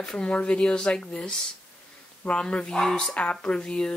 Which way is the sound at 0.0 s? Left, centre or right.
Centre.